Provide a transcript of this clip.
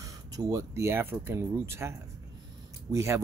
to what the African roots have. We have